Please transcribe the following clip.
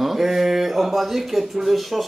Et on va dire que toutes les choses.